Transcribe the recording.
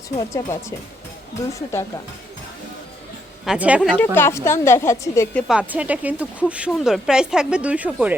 WhatsApp আছে, 200 টাকা। আচ্ছা, এখন একটা কাফতান দেখাচ্ছি, দেখতে পাচ্ছেন এটা কিন্তু খুব সুন্দর, প্রাইস থাকবে 200 করে।